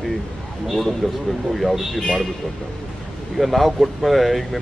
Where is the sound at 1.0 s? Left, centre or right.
Left.